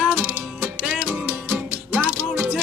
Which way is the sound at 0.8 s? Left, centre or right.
Centre.